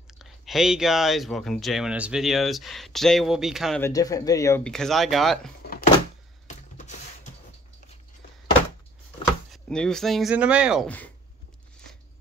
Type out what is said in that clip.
Hey guys, welcome to J1S Videos. Today will be kind of a different video because I got new things in the mail.